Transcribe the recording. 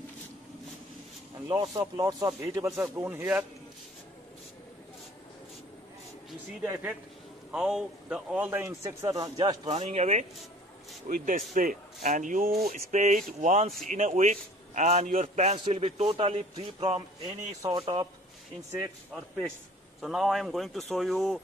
And lots of vegetables are grown here. You see the effect, how all the insects are just running away with the spray. And you spray it once in a week and your plants will be totally free from any sort of insects or pests. So now I am going to show you.